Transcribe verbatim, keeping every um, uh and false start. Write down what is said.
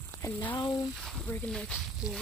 And now we're gonna explore.